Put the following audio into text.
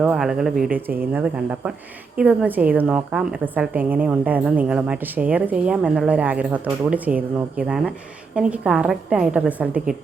ആളുകൾ വീഡിയോ ചെയ്യുന്നത് കണ്ടപ്പോൾ ഇതൊന്ന് ചെയ്ത് നോക്കാം, റിസൾട്ട് എങ്ങനെയുണ്ട് എന്ന് നിങ്ങളുമായിട്ട് ഷെയർ ചെയ്യാം എന്നുള്ളൊരാഗ്രഹത്തോടു കൂടി ചെയ്ത് നോക്കിയതാണ്. എനിക്ക് കറക്റ്റായിട്ട് റിസൾട്ട് കിട്ടി.